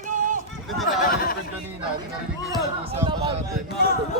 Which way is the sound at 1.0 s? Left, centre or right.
Left.